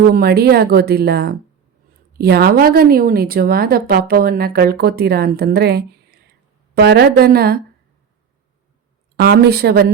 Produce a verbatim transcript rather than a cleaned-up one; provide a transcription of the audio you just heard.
ಮಡಿಯಾಗೋದಿಲ್ಲ. ಯಾವಾಗ ನೀವು ನಿಜವಾದ ಪಾಪವನ್ನು ಕಳ್ಕೋತೀರಾ ಅಂತಂದರೆ, ಪರಧನ ಆಮಿಷವನ್ನು.